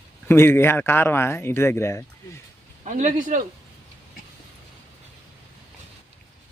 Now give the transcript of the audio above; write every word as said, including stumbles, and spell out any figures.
మీరు ఏ- కారమా ఇంటి దగ్గర? అందులోకి ఇసురావు.